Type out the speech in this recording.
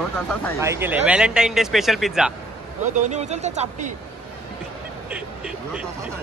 काय केलंय? Valentine day special pizza. दोन्ही उचलतो चापटी.